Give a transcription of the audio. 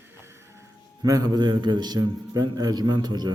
Merhaba değerli kardeşlerim, ben Ercüment Hoca.